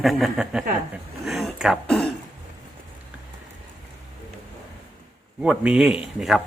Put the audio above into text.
ค่ะ ครับ งวดนี้นี่ครับ